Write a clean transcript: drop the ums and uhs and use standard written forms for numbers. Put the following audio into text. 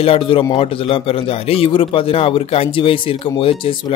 மயிலாடுதுறை மாவட்டத்தில் தான் பிறந்தார். இவர் பார்த்தீங்கன்னா அவருக்கு 5 வயசு இருக்கும் போதே செஸ்.